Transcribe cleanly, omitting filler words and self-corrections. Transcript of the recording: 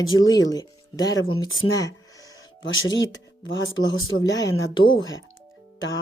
Наділили, дерево міцне, ваш рід вас благословляє на довге та